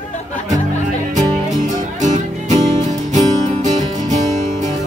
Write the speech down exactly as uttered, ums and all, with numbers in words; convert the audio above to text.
(no speech)